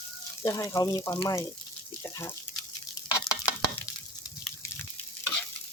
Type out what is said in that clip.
เพื่อให้เขามีความไหม้ปิดกระทะ